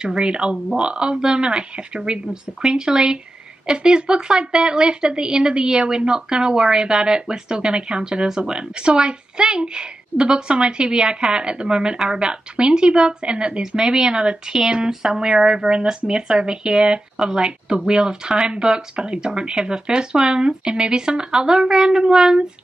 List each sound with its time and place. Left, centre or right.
0.0 s a woman's voice: right